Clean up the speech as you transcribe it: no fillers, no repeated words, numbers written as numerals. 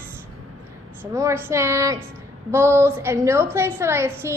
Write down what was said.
Some more snacks, bowls, and no place that I have seen.